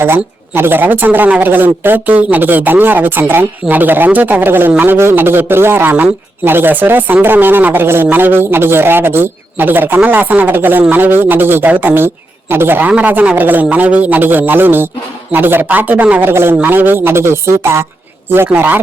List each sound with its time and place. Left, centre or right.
0.0 s speech: right
15.6 s speech: right
16.2 s speech: right
18.5 s speech: right